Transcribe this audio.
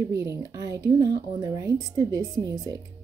Reading. I do not own the rights to this music.